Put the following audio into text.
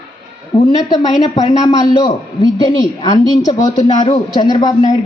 ఉన్నతమైన పరిణామాల్లో విద్యని అందించబోతున్నారు చంద్రబాబు నాయుడు.